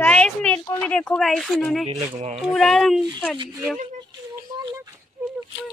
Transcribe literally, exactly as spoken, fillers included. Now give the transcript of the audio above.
Guys मेरे को भी देखो गाइस, इन्होंने पूरा रंग कर दिया।